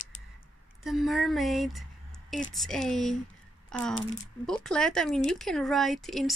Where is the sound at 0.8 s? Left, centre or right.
Centre.